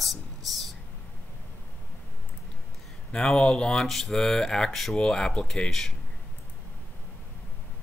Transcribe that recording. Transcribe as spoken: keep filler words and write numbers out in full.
Now I'll launch the actual application.